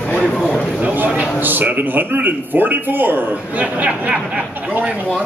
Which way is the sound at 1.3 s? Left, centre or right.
Right.